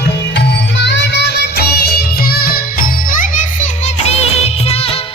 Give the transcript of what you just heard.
मानवतेचा अन सुमतेचा.